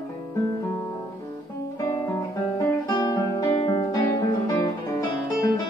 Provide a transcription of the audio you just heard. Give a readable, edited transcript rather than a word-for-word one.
(no speech)